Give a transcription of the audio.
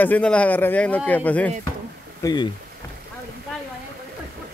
Así no las agarré bien, no que pues sí. Sí.